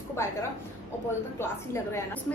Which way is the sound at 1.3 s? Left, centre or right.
Centre.